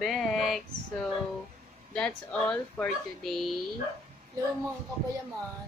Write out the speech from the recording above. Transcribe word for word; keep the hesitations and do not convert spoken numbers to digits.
Bex. So, that's all for today. Hello mga kapayaman.